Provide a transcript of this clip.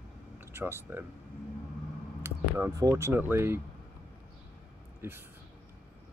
To trust them. Now, unfortunately, if